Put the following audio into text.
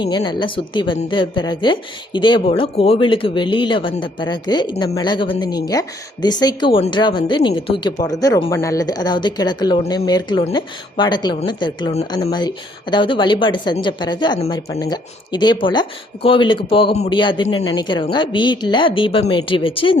நீங்கள் நல்லா சுற்றி வந்த பிறகு இதே போல் கோவிலுக்கு வெளியில் வந்த பிறகு இந்த மிளகை வந்து நீங்கள் திசைக்கு ஒன்றாக வந்து நீங்கள் தூக்கி போடுறது ரொம்ப நல்லது. அதாவது கிழக்கில் ஒன்று, மேற்கில் ஒன்று, வடக்கில் ஒன்று, தெற்கில் ஒன்று, அந்த மாதிரி. அதாவது வழிபாடு செஞ்ச பிறகு அந்த மாதிரி பண்ணுங்கள். இதே போல் கோவிலுக்கு போக முடியாதுன்னு நினைக்கிறவங்க வீட்டில் தீபம் ஏற்றி வச்சு.